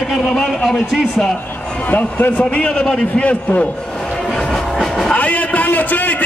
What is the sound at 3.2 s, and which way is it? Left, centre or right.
Speech, left.